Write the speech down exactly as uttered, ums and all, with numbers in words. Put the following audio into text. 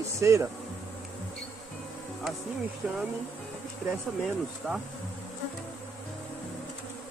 Cera. Assim o enxame estressa menos, tá?